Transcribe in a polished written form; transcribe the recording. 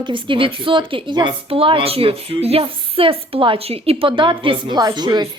Банківські Бачите, відсотки, я сплачую, вас на всю я все сплачую, і податки вас на всю сплачую.